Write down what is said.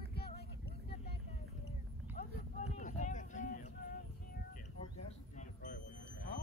We've got that guy over there. Aren't there plenty of cameramans around here? Oh, it doesn't?